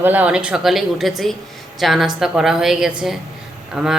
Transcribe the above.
বেলা অনেক সকালেই উঠেছি, চা নাস্তা করা হয়ে গেছে আমার।